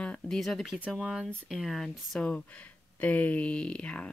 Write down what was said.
These are the pizza ones, and so they have